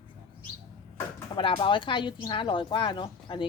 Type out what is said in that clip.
ธรรมดาป้าอ้อยค่ายอยู่ที่500กว่าเนาะอันนี้